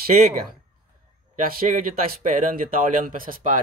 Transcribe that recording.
Chega! Já chega de estar esperando, de estar olhando para essas paredes.